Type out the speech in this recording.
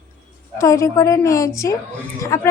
তৈরি করে নিয়েছি। আপনারা।